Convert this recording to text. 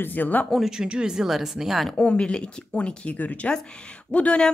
Yüzyılla 13. Yüzyıl arasını, yani 11 ile 12'yi göreceğiz. Bu dönem.